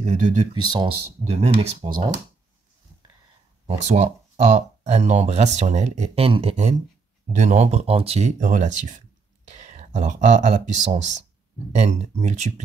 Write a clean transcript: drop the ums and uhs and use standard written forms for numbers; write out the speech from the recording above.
De deux puissances de même exposant. Donc soit A un nombre rationnel et n et m deux nombres entiers relatifs. Alors A à la puissance n multiplié.